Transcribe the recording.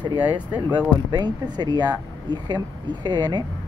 Sería este, luego el 20 sería IGN.